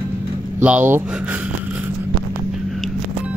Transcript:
Lol.